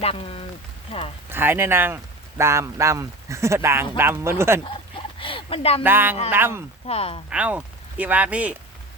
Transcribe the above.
ดำค่ะ ขายในนางดามดำ ด่างดำเพื่อน มันดำ ด่างดำ ค่ะ ๆเอากี่บาทพี่?